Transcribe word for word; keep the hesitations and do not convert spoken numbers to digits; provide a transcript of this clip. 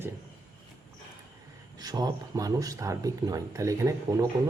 সব মানুষ ধার্মিক নয়, তাহলে এখানে কোনো কোনো।